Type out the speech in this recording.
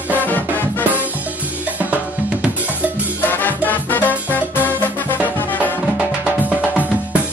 (no speech)